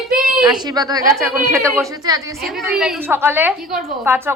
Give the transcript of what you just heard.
আশীর্বাদ হয়ে গেছে, এখন খেতে বসেছে। আজকে সিম্পল মেনু সকালে কি করবো? 5।